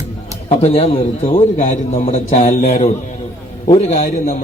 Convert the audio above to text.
അപ്പൊ ഞാൻ നിർത്തുക. ഒരു കാര്യം നമ്മുടെ ചാനലുകാരോട്, ഒരു കാര്യം.